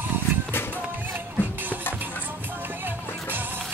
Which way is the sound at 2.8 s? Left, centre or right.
Right.